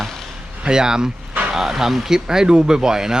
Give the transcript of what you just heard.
พยายาม ทำคลิปให้ดูบ่อยๆนะ